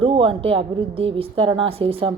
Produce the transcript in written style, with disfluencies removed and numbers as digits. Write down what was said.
గురువు అంటే అభివృద్ధి, విస్తరణ, సిరి.